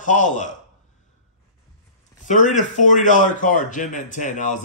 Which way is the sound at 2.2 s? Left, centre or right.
Left.